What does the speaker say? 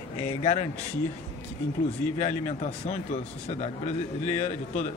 Garantir, inclusive, a alimentação de toda a sociedade brasileira, de toda.